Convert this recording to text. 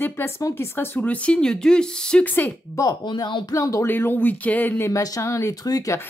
Déplacement qui sera sous le signe du succès. Bon, on est en plein dans les longs week-ends, les machins, les trucs.